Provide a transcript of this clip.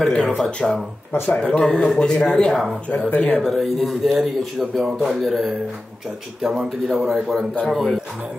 Perché lo facciamo? Ma sai, allora uno può dire anche desideriamo, cioè alla fine per i desideri che ci dobbiamo togliere, cioè accettiamo anche di lavorare 40 anni.